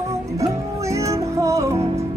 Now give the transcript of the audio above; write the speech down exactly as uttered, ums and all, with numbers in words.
Going home.